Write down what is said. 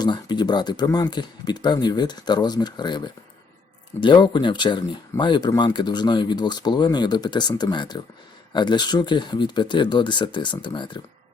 Можна підібрати приманки під певний вид та розмір риби. Для окуня в червні маю приманки довжиною від 2,5 до 5 см, а для щуки від 5 до 10 см.